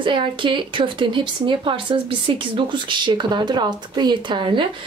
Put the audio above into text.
Eğer ki köftenin hepsini yaparsanız bir 8-9 kişiye kadar da rahatlıkla yeterli.